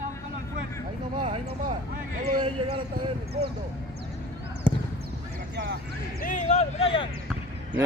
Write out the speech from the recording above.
Ahí nomás, ahí nomás. No lo dejes llegar hasta el fondo. Sí, vale, Brian.